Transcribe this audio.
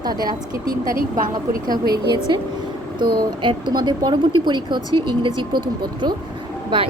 তাদের আজকে 3 তারিখ বাংলা পরীক্ষা হয়ে গিয়েছে। তো তোমাদের পরবর্তী পরীক্ষা হচ্ছে ইংরেজি প্রথম পত্র বা।